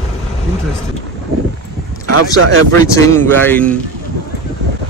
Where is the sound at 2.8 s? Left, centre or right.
Centre.